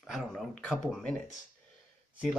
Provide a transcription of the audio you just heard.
I don't know, couple minutes. See,